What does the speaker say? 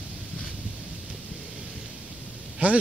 Her.